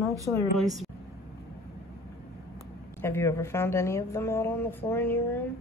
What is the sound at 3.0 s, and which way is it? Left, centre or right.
Speech, centre.